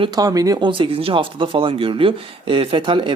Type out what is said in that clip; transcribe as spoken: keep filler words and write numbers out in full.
Tahmini on sekizinci haftada falan görülüyor. E, fetal.